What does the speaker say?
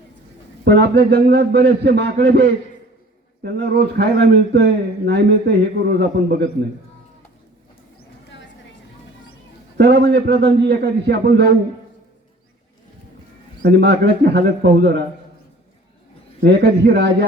पण आपल्या जंगलात बरेचसे माकडे बी आहेत, त्यांना रोज खायला मिळतंय नाही मिळतंय हे रोज आपण बघत नाही. चला म्हणजे प्रधानजी, एका दिवशी आपण जाऊ आणि माकडाची हालत पाहू जरा. एका दिवशी राजा.